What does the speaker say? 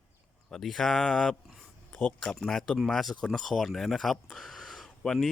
สวัสดีครับ พบกับนายต้นไม้สกลนครเนี่ยนะครับ วันนี้